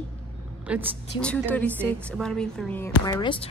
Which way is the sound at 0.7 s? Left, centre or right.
Centre.